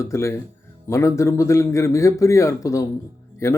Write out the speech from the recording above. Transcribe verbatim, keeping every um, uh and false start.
மனம் திரும்புதல் என்கிற மிகப்பெரிய அற்புதம்.